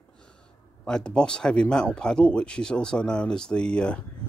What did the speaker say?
I had the Boss Heavy Metal pedal, which is also known as the